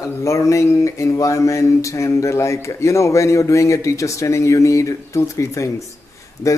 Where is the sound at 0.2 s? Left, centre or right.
Left.